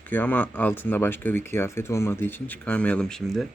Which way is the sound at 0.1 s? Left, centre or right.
Centre.